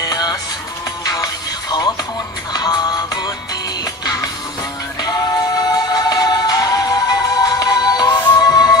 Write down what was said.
আছো মই সপোন সাৱটি তোমাৰে।